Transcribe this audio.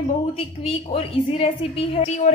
बहुत ही क्विक और easy recipe है और।